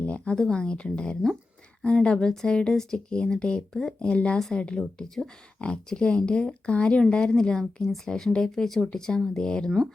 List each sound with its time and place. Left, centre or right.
0.0 s speech: left